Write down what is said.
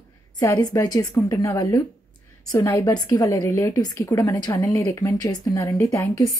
Saris by చేసుకుంటున్న వాళ్ళు so నైబర్స్కి వాళ్ళ రిలేటివ్స్కి కూడా మన ఛానల్ని రికమెండ్ చేస్తున్నారండి. Thank you.